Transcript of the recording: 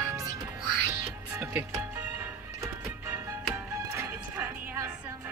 Quiet. Okay.